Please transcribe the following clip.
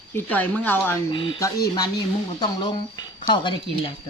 อีจ่อย มึงเอาอันเก้าอี้มานี่ มึงบ่ต้องลง เข้าก็ได้กินแหละ